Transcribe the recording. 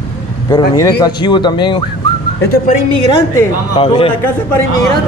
Pero mire, está chivo también. Esto es para inmigrantes. Como la casa es para inmigrantes.